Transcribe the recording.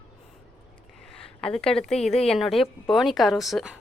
அதுக்கடுத்து இது என்னுடைய போனிகா ரோஸு.